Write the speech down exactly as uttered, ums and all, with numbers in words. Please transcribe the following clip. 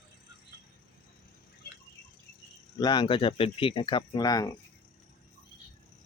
ล่างก็จะเป็นพริกนะครับข้างล่าง